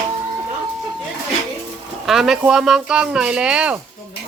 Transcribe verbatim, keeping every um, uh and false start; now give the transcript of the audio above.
อ่าแม่ครัวมองกล้องหน่อยเร็ว